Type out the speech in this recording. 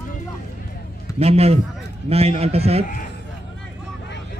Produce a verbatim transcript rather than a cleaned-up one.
Number nine Altasad.